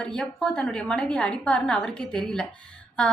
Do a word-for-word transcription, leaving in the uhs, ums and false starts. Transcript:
எப்போ தன்னுடைய மனைவியை அடிப்பாருன்னு அவருக்கே தெரியல.